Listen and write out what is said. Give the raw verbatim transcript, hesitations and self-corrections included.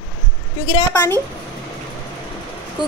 क्यों गिराया पानी? क्यों?